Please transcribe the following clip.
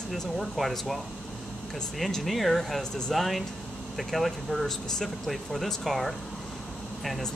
It doesn't work quite as well because the engineer has designed the catalytic converter specifically for this car and has